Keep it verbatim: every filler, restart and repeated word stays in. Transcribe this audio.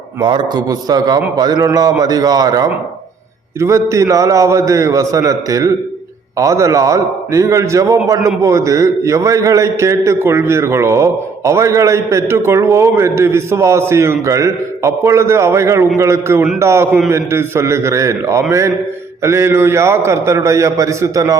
Mark புஸ்தகம் பதினொன்றாம் அதிகாரம் இருபத்தி நாலாவது வசனத்தில், ஆதலால் நீங்கள் ஜெபம் பண்ணும்போது எவைகளை கேட்டுக்கொள்வீர்களோ அவைகளை பெற்றுக்கொள்வோம் என்று விசுவாசியுங்கள், அப்பொழுது அவைகள் உங்களுக்கு உண்டாகும் என்று சொல்லுகிறேன். ஆமேன், அல்லேலூயா. கர்த்தருடைய பரிசுத்த.